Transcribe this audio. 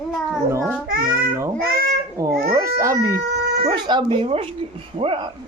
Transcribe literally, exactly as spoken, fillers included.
No, no, no. Oh, where's Abby? Where's Abby? Where's where?